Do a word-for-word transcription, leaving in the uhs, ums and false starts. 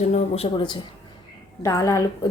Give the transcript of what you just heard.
জন্য বসে পড়েছে। ডাল আলু।